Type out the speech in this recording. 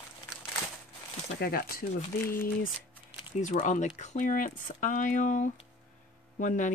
Looks like I got two of these. These were on the clearance aisle. $1.99.